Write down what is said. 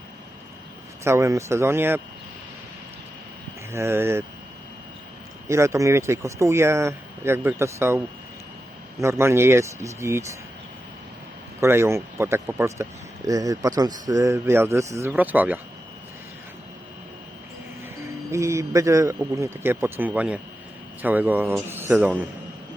W całym sezonie. Ile to mniej więcej kosztuje, jakby ktoś chciał normalnie jeździć koleją tak po Polsce, patrząc wyjazdy z Wrocławia. I będzie ogólnie takie podsumowanie całego sezonu.